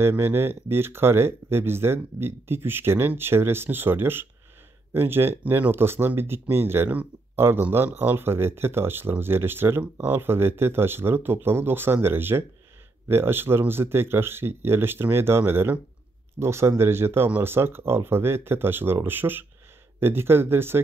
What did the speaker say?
RMN bir kare ve bizden bir dik üçgenin çevresini soruyor. Önce N noktasından bir dikme indirelim. Ardından alfa ve teta açılarımızı yerleştirelim. Alfa ve teta açıları toplamı 90 derece. Ve açılarımızı tekrar yerleştirmeye devam edelim. 90 derece tamamlarsak alfa ve teta açıları oluşur. Ve dikkat edersek